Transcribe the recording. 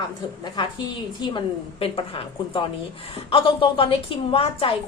ามเถอะนะคะที่มันเป็นปัญหาคุณตอนนี้ เอาตรงๆ ตอนนี้คิมว่าใจ